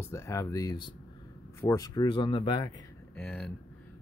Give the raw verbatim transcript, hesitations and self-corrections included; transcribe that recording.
That have these four screws on the back, and